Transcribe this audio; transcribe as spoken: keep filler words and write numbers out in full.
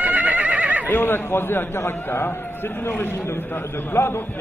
Et on a croisé un caractère. C'est une origine de, de plat, donc.